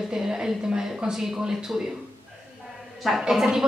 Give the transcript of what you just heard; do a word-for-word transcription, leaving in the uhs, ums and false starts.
El, el tema de conseguir con el estudio. O sea, este tipo.